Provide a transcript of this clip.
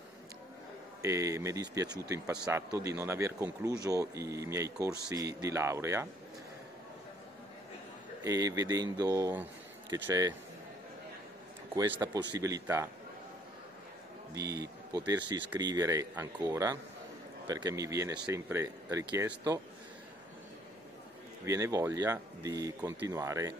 E mi è dispiaciuto in passato di non aver concluso i miei corsi di laurea e vedendo che c'è questa possibilità di potersi iscrivere ancora, perché mi viene sempre richiesto, viene voglia di continuare.